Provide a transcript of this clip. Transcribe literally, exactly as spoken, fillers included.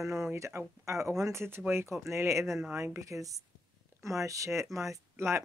Annoyed. I, I wanted to wake up no later than nine because my shit, my like.